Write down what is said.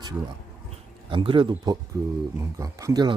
지금 안 그래도 그 뭔가 판결.